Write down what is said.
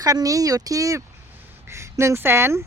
คันนี้อยู่ที่100,000